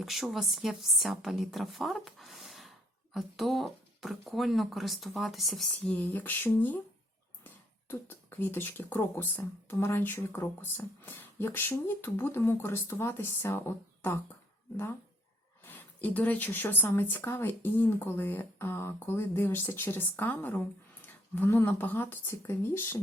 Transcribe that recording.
Якщо у вас є вся палітра фарб, то прикольно користуватися всією. Якщо ні, тут квіточки, крокуси, помаранчеві крокуси. Якщо ні, то будемо користуватися от так. Да? І, до речі, що саме цікаве, інколи, коли дивишся через камеру, воно набагато цікавіше.